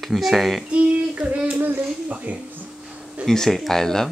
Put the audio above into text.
Can you say? Okay. Can you say, I love